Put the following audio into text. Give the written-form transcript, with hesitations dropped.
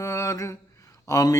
আমি।